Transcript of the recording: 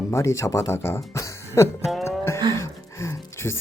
마리 잡아다가.